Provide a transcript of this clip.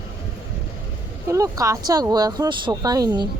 এগুলো কাঁচা গো, এখনো শোকায়নি।